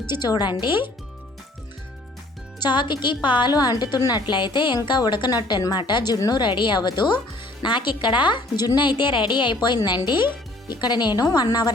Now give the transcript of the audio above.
చూడండి. చాకుకి పాలు అంటుతున్నట్లయితే ఇంకా ఉడకనట్టు అనమాట, జున్ను రెడీ అవ్వదు. నాకు ఇక్కడ జున్ను అయితే రెడీ అయిపోయిందండి. ఇక్కడ నేను 1 అవర్.